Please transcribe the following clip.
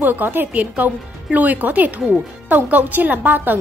Vừa có thể tiến công, lùi có thể thủ, tổng cộng chia làm 3 tầng.